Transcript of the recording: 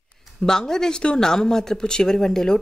బంగ్లాదేశ్తో నామమాత్రపు చివరి వన్డేలో.